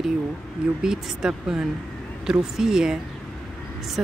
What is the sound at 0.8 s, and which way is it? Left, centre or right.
Speech, centre.